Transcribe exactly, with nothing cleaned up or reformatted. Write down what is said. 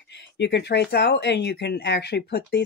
You can trace out and you can actually put these.